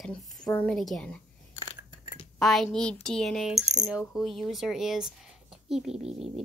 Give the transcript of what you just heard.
Confirm it again. I need DNA to know who user is. Beep, beep, beep, beep, beep.